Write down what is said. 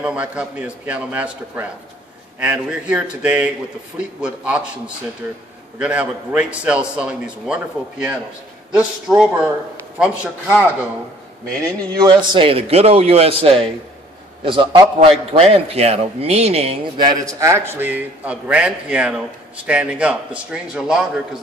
Of my company is Piano Mastercraft, and we're here today with the Fleetwood Auction Center. We're going to have a great sale selling these wonderful pianos. This Strober from Chicago, made in the USA, the good old USA, is an upright grand piano, meaning that it's actually a grand piano standing up. The strings are longer because